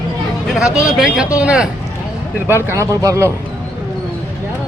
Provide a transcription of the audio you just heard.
ಇಲ್ಲಿ ಹತ್ತೋದ ಬೆಂಕಿ ಹತ್ತೋದನ ಇಲ್ಲಿ ಬಾರ್ ಕಾಣ ಬರ್ಲ.